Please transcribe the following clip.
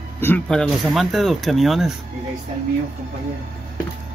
Para los amantes de los camiones. Mira, ahí está el mío, compañero.